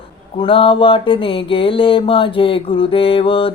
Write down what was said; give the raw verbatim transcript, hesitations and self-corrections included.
कुणा वाटेने गेले माझे गुरुदेव.